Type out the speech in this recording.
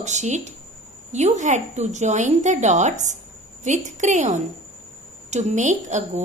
Worksheet, you had to join the dots with crayon to make a